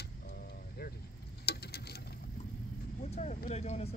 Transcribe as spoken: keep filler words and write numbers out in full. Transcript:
Uh, Heritage. What turn? What they doing this?